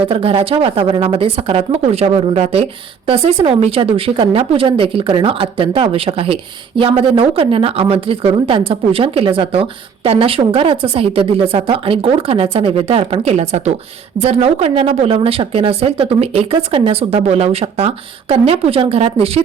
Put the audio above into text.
तर घराच्या वातावरणामध्ये सकारात्मक ऊर्जा भरून राहते. तसेच नवमीच्या दिवशी कन्यापूजन देखील करणं अत्यंत आवश्यक आहे. यामध्ये 9 कन्यांना आमंत्रित करून त्यांचं पूजन केलं जातं, त्यांना शृंगाराचं साहित्य दिलं जातं आणि गोड खाण्याचा नैवेद्य अर्पण केला जातो. जर 9 कन्यांना बोलावणं शक्य नसेल तर तुम्ही एकच कन्या सुद्धा बोलावू शकता. कन्यापूजन घरात निश्चित.